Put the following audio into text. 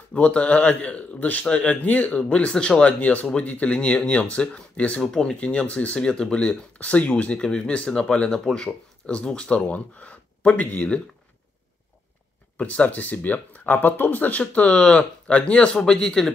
Вот, значит, одни были сначала одни освободители, немцы. Если вы помните, немцы и советы были союзниками, вместе напали на Польшу с двух сторон, победили. Представьте себе. А потом, значит, одни освободители.